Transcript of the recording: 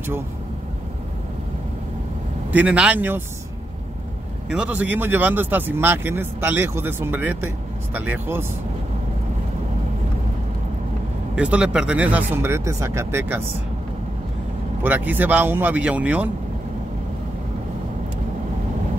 Tienen años. Y nosotros seguimos llevando estas imágenes. Está lejos de Sombrerete, está lejos. Esto le pertenece a Sombrerete, Zacatecas. Por aquí se va uno a Villa Unión.